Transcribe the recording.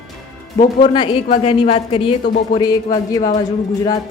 બપોરના 1 વાગ્યાની વાત કરીએ તો બપોરે 1 વાગ્યે વાવાઝોડું ગુજરાત.